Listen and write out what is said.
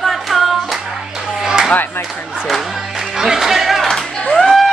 All right, my turn to sing.